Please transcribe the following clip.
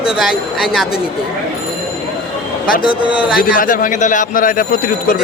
হবে আইন হাতে নিতে বাধ্য হতে হবে। যদি মাজার ভাঙে তাহলে আপনারা এটা প্রতিরোধ করবেন।